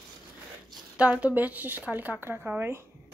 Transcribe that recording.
તાલ તો બેસ્ટ, ખાલી ખાખરા ખાવાય.